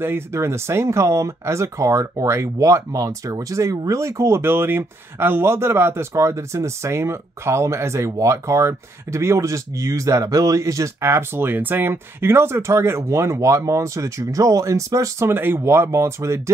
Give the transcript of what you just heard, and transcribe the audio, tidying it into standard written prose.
they're in the same column as a card or a Wattmonster, which is a really cool ability. I love that about this card, that it's in the same column as a Watt card. And to be able to just use that ability is just absolutely insane. You can also target one Watt monster that you control and special summon a Watt monster with a